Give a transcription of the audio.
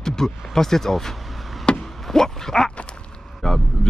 Passt jetzt auf. Ja,